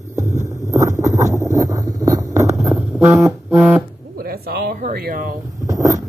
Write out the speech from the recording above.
Ooh, that's all her, y'all.